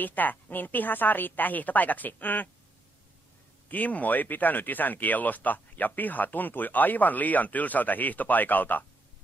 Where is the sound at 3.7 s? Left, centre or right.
Left.